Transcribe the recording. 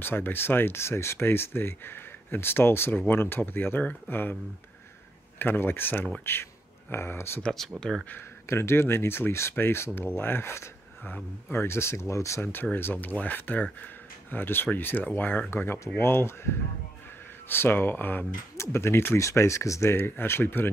Side by side to save space. They install sort of one on top of the other, kind of like a sandwich. So that's what they're going to do, and they need to leave space on the left. Our existing load center is on the left there, just where you see that wire going up the wall. So, but they need to leave space because they actually put a